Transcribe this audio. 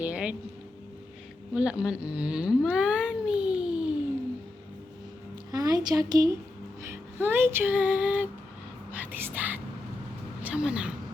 Scared? Wala man. Mommy. Hi, Jackie. Hi, Jack. What is that? Sama na.